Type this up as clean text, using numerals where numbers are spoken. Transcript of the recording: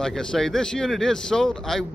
Like I say, this unit is sold. I